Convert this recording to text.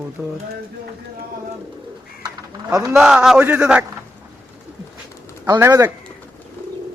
কবুতর। দা ওই যে থাক, আল্লাহ নেমে দেখ।